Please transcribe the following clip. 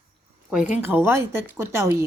ข่อยแข่งเขาไวแต่กว่าเจ้าอีก